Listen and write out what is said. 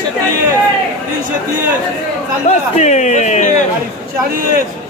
330, 330, 35, 40.